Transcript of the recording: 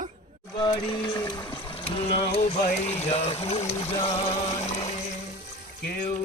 বাড়ি নাও ভাইয়া জানে কেউ।